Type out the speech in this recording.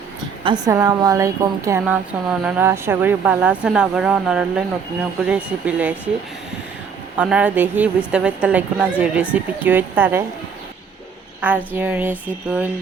আসসালামু আলাইকুম, কেন আছন অনরা? আশা গরি ভালা আছন। আবার অনরার লাই নতুন উগ্গো রেসিপি লই আইছি। অনরা দেখি বুঝতে ফাইত্তা লাইগ্গুন আজিয়ার রেসিপি কি অইত ফারে। আজিয়ার রেসিপি অইলদে।